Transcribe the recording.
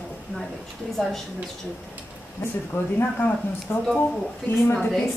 Najveću, 3,64. 10 godina kamatnu stopu i imate.